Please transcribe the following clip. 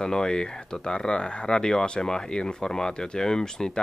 Noi radioasema-informaatiot ja yms, niin.